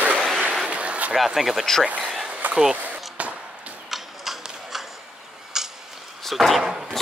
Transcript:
I got to think of a trick. Cool. So deep.